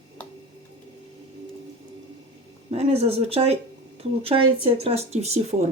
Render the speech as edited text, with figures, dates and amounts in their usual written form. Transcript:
У мене зазвичай виходить якраз ті всі форми.